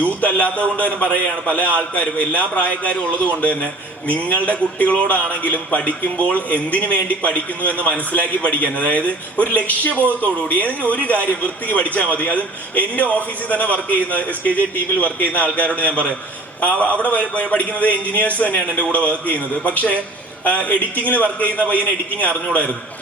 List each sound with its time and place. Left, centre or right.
0.0 s a man's voice: left